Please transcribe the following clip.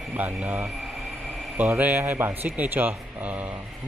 Bản Pre hay bản Signature.